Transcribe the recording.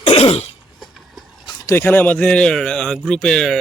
তো এখানে আমাদের গ্রুপের